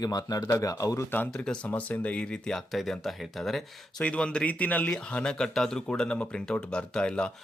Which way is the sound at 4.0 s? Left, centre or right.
Centre.